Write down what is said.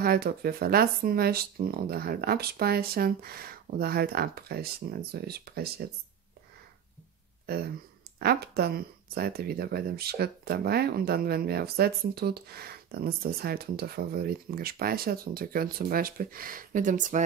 Halt, ob wir verlassen möchten oder halt abspeichern oder halt abbrechen. Also ich breche jetzt ab, dann seid ihr wieder bei dem Schritt dabei und dann, wenn wir auf Setzen tut, dann ist das halt unter Favoriten gespeichert und ihr könnt zum Beispiel mit dem